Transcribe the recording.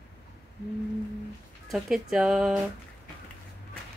좋겠죠.